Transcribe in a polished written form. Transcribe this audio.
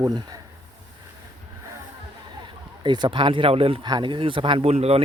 บุญ ไอสะพานที่เราเดินผ่านนี่ก็คือสะพานบุญตอนนี้